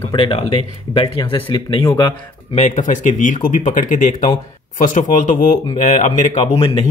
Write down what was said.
कपड़े डाल दें, बेल्ट यहाँ से स्लिप नहीं होगा। मैं एक दफ़ा इसके व्हील को भी पकड़ के देखता हूँ। First of all तो वो अब मेरे काबू में नहीं।